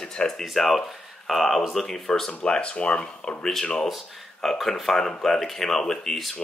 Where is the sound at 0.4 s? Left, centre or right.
Centre.